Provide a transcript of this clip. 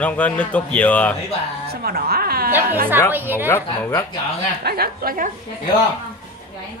Nó không có nước cốt dừa. Sao màu đỏ? Màu gất, màu gất, màu gất. Lá gất, lá gất. Hiểu không?